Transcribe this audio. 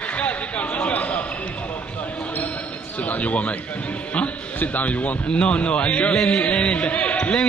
Sit down, you want, mate. Huh? Sit down, you want. No, let me.